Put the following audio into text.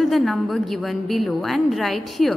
The number given below and write here.